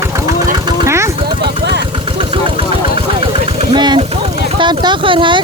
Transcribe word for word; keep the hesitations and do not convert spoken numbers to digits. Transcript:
ฮะ แมน ตอนโต๊ะเคยไทย